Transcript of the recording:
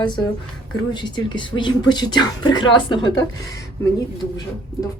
Керуючись тільки своїм почуттям прекрасного, так? Мені дуже до.